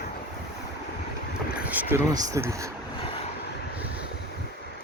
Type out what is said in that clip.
14 рік.